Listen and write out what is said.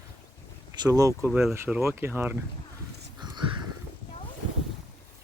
Чоло в кобили широке, гарне.